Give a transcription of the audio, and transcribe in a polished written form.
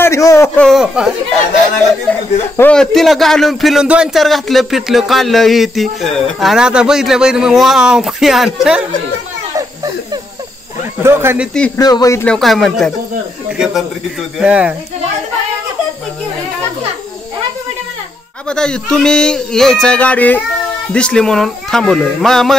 हो हो हो, तिला घालून फिलून दोन चार घातलं फिटलं काढलं ही ती. आणि आता बघितलं बघितलं मग वाव कुणी आणलं. लोकांनी ती व्हिडिओ बघितल्यावर काय म्हणतात? हा. दाजी, तुम्ही यायचा गाडी दिसली म्हणून थांबवलोय. मग.